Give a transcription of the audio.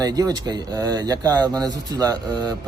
Дівчинкою, яка мене зустріла.